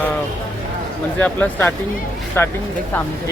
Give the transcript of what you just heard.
म्हणजे आपला स्टार्टिंग.